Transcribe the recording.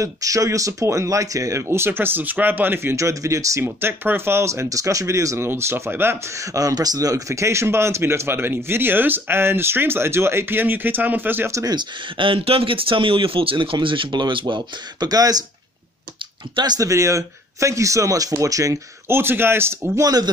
To show your support and like it. Also press the subscribe button if you enjoyed the video to see more deck profiles and discussion videos and all the stuff like that. Press the notification button to be notified of any videos and streams that I do at 8 PM UK time on Thursday afternoons. And don't forget to tell me all your thoughts in the comment section below as well. But guys, that's the video. Thank you so much for watching. Altergeist, one of the